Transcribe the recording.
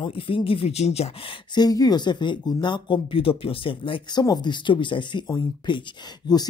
If he give you ginger, say you yourself go now come build up yourself. Like some of the stories I see on your page, you go see.